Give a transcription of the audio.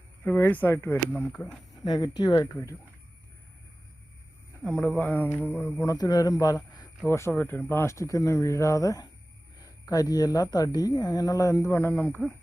റിവേഴ്സായിട്ട് വരും, നമുക്ക് നെഗറ്റീവായിട്ട് വരും. നമ്മൾ ഗുണത്തിന് വരും, ദോഷമായിട്ട് വരും. പ്ലാസ്റ്റിക്കൊന്നും വീഴാതെ കരിയില, തടി, അങ്ങനെയുള്ള എന്ത് വേണമെങ്കിലും നമുക്ക്.